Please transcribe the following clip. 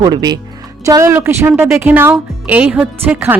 পড়বে। চলো লোকেশনটা দেখে নাও। এই হচ্ছে।